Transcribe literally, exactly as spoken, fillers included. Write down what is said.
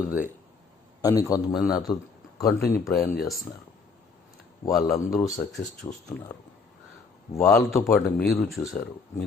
అని కొంతమంది నాతో కంటిన్యూ ప్రయాణం చేస్తున్నారు. వాళ్ళందరూ సక్సెస్ చూస్తున్నారు. వాళ్ళతో పాటు మీరు చూశారు. మీ.